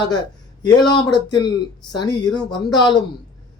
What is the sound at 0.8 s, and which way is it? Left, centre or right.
Speech, centre.